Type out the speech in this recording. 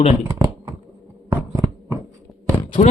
చూడండి.